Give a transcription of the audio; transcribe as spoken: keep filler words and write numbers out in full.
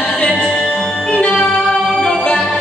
Now go back.